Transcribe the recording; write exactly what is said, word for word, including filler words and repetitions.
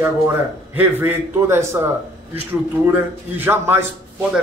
Agora rever toda essa estrutura e jamais poderá.